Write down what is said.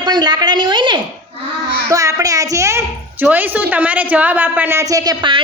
પણ લાકડાની હોય ને? તો આપણે આજે જોઈશું, તમારે જવાબ આપવાના છે કે પાણી.